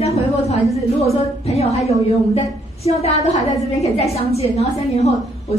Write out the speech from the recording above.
再回过头来，就是如果说朋友还有缘，我们再希望大家都还在这边可以再相见。然后3年后，我。